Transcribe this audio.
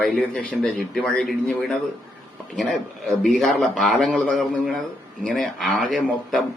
Railway സ്റ്റേഷന്റെ ചുറ്റുമഴയിൽ ഇടിഞ്ഞു വീണത്, ഇങ്ങനെ ബീഹാറിലെ പാലങ്ങൾ തകർന്നു വീണത്, ഇങ്ങനെ ആകെ മൊത്തം.